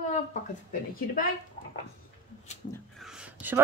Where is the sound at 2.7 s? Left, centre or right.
Centre.